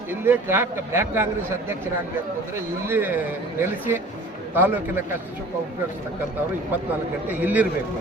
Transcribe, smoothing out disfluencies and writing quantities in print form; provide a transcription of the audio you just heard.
ಇಲ್ಲಿ ಬ್ಲಾಕ್ ಕಾಂಗ್ರೆಸ್ ಅಧ್ಯಕ್ಷರಾಗಬೇಕು ಅಂದರೆ ಇಲ್ಲಿ ನೆಲೆಸಿ ತಾಲೂಕಿನ ಕಷ್ಟ ಸುಖ ಉಪಯೋಗಿಸ್ತಕ್ಕಂಥವ್ರು 24 ಗಂಟೆ ಇಲ್ಲಿರಬೇಕು.